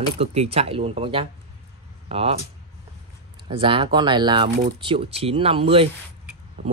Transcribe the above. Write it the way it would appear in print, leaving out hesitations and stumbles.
Cực kỳ chạy luôn các bác nhá. Đó. Giá con này là 1.950.000.